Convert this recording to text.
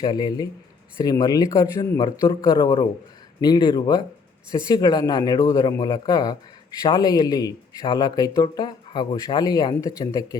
ಶಾಲೆಯಲ್ಲಿ ಶ್ರೀ ಮಲ್ಲಿಕಾರ್ಜುನ್ ಮರ್ತೂರ್ಕರ್ ಅವರು ನೀಡಿರುವ ಸಸಿಗಳನ್ನು ನೆಡುವುದರ ಮೂಲಕ ಶಾಲೆಯಲ್ಲಿ ಶಾಲಾ ಕೈತೋಟ ಹಾಗೂ ಶಾಲೆಯ ಅಂದ ಚಂದಕ್ಕೆ.